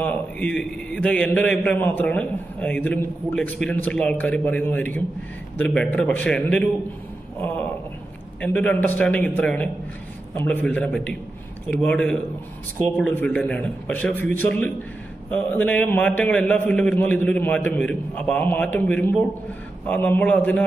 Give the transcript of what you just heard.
ഇത് എന്റെ ഒരു അഭിപ്രായം മാത്രമാണ്. ഇതിലും കൂടുതൽ എക്സ്പീരിയൻസ് ഉള്ള ആൾക്കാർ പറയുന്നതായിരിക്കും ഇതിൽ ബെറ്റർ. പക്ഷേ എന്റെ ഒരു അണ്ടർസ്റ്റാൻഡിങ് ഇത്രയാണ് നമ്മളെ ഫീൽഡിനെ പറ്റി. ഒരുപാട് സ്കോപ്പുള്ളൊരു ഫീൽഡ് തന്നെയാണ്. പക്ഷേ ഫ്യൂച്ചറിൽ അതിനെ മാറ്റങ്ങൾ എല്ലാ ഫീൽഡിലും വരുന്ന പോലെ ഇതിലൊരു മാറ്റം വരും. അപ്പോൾ ആ മാറ്റം വരുമ്പോൾ നമ്മൾ അതിനാ.